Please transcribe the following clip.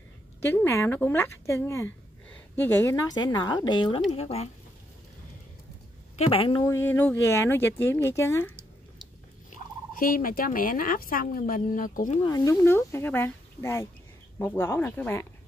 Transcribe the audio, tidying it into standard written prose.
Trứng nào nó cũng lắc hết trơn nha. Như vậy nó sẽ nở đều lắm nha các bạn. Các bạn nuôi gà, nuôi vịt gì cũng vậy trơn á. Khi mà cho mẹ nó ấp xong thì mình cũng nhúng nước nha các bạn. Đây, một gỗ nè các bạn.